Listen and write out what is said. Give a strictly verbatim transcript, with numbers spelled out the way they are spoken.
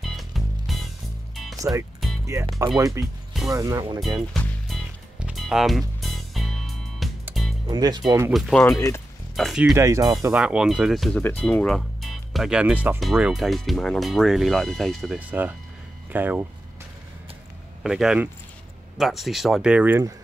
So yeah, I won't be growing that one again. Um, and this one was planted a few days after that one, so this is a bit smaller. But again, this stuff's real tasty, man. I really like the taste of this, uh, kale. And again, that's the Siberian.